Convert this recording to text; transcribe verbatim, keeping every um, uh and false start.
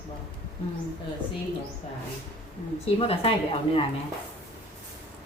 อืม เออสี่หกสาม อืมขี่มอเตอร์ไซค์ไปเอาเนื้อไหม